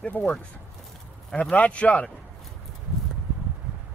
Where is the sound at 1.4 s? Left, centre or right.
Centre.